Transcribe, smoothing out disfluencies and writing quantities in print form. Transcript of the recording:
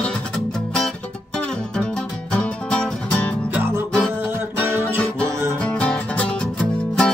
Got a black magic woman.